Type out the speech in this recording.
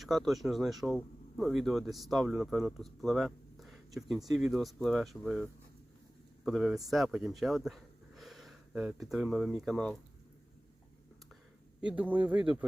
Точно знайшов. Ну, відео десь ставлю, напевно, тут спливе. Чи в кінці відео спливе, щоб ви подивились це, а потім ще одне. Підтримали мій канал. І думаю, вийду.